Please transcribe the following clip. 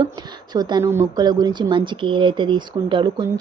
So తను మొక్కల గురించి మంచి కేర్ అయితే తీసుకుంటాడు. కొంచెం.